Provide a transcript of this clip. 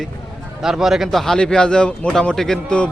তারপরে কিন্তু হালি পেঁয়াজও মোটামুটি কিন্তু।